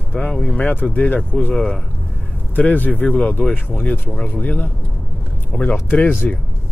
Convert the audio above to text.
Tá? O Inmetro dele acusa 13,2 com litro com gasolina, ou melhor, 13.